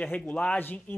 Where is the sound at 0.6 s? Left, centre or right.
Left.